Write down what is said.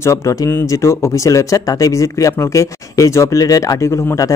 job.in যিটো official website, তাতে visit কৰি আপোনালোকে এই জব ৰিলেটেড আৰ্টিকলসমূহ তাতে।